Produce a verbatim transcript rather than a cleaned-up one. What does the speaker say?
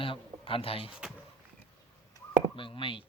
นะครับพานไทย เบิ่งไม่